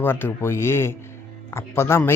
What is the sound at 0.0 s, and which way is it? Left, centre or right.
A man's voice, left.